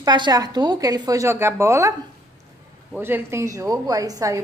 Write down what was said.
Despachar Arthur, que ele foi jogar bola. Hoje ele tem jogo, aí saiu.